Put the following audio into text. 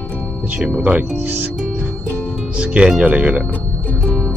全部都係 scan 咗你嘅啦。